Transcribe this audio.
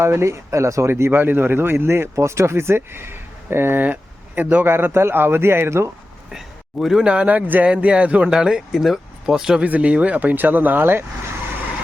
ദീപാവലി അല്ല, സോറി, ദീപാവലി എന്ന് പറയുന്നു. ഇന്ന് പോസ്റ്റ് ഓഫീസ് എന്തോ കാരണത്താൽ അവധിയായിരുന്നു. ഗുരു നാനാക്ക് ജയന്തി ആയതുകൊണ്ടാണ് ഇന്ന് post office leave. അപ്പോൾ ഇൻഷാല്ല നാളെ.